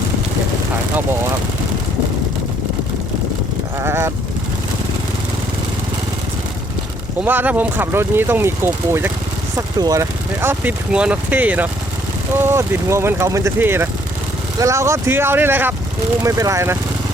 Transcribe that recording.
เนี่ยทางเข้าบ่อครับ ผมว่าถ้าผมขับรถนี้ต้องมีGoPro สักตัวนะเอาติดหัวเนาะเท่เนาะโอ้ติดหัวเหมือนเขามันจะเท่นะ แล้วเราก็ถือเอานี่แหละครับโอ้ไม่เป็นไรนะ